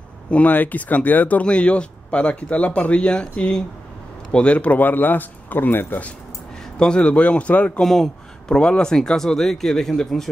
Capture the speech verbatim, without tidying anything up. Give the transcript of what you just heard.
Una X cantidad de tornillos para quitar la parrilla y poder probar las cornetas. Entonces les voy a mostrar cómo probarlas en caso de que dejen de funcionar.